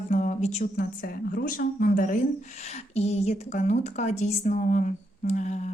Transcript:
Відчутна це груша, мандарин, і є така нотка дійсно.